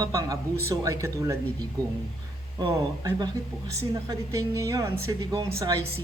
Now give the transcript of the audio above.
Mapang-abuso ay katulad ni Digong. Oh, ay bakit po kasi nakadetain ngayon si Digong sa ICC?